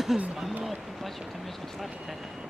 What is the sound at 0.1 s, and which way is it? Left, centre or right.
Speech, centre.